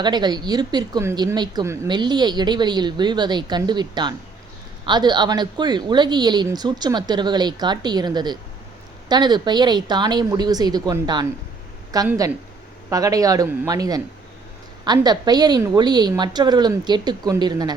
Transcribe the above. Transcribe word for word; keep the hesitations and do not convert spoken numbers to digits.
பகடைகள் இருப்பிற்கும் இன்மைக்கும் மெல்லிய இடைவெளியில் வீழ்வதைக் கண்டுவிட்டான். அது அவனுக்குள் உலகியலின் சூட்சுமத் தெருவுகளைக் காட்டியிருந்தது. தனது பெயரைத் தானே முடிவு செய்து கொண்டான். கங்கன். பகடையாடும் மனிதன். அந்தப் பெயரின் ஒலியை மற்றவர்களும் கேட்டுக் கொண்டிருந்தனர்.